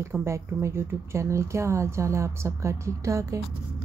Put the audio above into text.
Welcome back to my YouTube channel. क्या हाल चाल है आप सबका? ठीक ठाक है?